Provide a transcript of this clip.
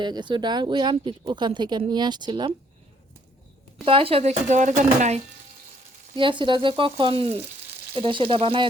গেছে। ওটা ওই আন্টি ওখান থেকে নিয়ে আসছিলাম। তো আয়সা দেখি যে অর্গান নাই। ইয়াসিরা যে কখন এটা সেটা বানায়।